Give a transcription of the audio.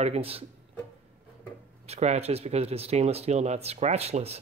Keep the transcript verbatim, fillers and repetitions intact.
Against scratches because it is stainless steel, not scratchless.